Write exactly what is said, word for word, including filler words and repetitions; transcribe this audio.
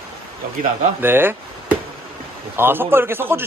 여기다가 네. 아, 섞어 이렇게 섞어주.